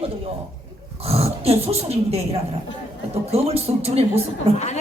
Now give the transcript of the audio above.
거도요. 큰 대수술인데 이라더라. 또 겁을 쑥 주네 모습으로.